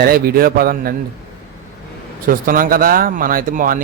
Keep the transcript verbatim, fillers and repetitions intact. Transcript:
సరే, వీడియోలో పదండి. చూస్తున్నాం కదా, మనం అయితే మార్నింగ్.